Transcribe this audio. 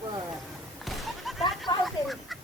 टाक पावशेरी.